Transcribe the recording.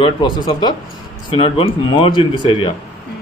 Process of the sphenoid bone merge in this area.